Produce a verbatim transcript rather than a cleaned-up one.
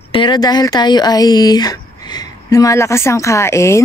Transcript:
Pero dahil tayo ay lumalakas ang kain,